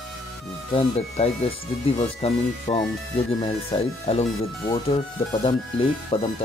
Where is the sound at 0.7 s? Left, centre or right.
Centre.